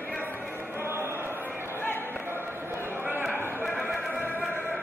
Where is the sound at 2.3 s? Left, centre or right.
Right.